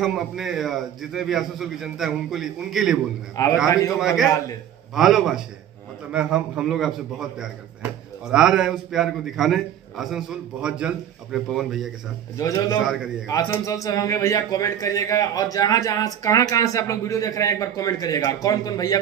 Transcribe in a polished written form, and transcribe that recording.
हम अपने जितने भी आसनसोल की जनता है उनके लिए बोल रहे हैं। भालोबाशे मतलब हम लोग आपसे बहुत प्यार करते हैं और आ रहे हैं उस प्यार को दिखाने आसनसोल बहुत जल्द अपने पवन भैया के साथ। जो जो लोग आसनसोल से होंगे भैया कमेंट करिएगा, और जहां जहां कहां कहां से आप लोग वीडियो देख रहे हैं एक बार कमेंट करिएगा, और कौन कौन भैया।